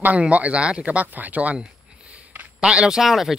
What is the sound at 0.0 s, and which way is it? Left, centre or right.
Speech, centre.